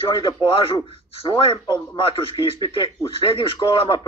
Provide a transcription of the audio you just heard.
Oni da polažu svoje maturske ispite u srednjim školama.